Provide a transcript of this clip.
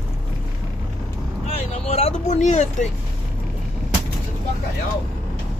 Ai, namorado bonito, hein? Isso é do bacalhau.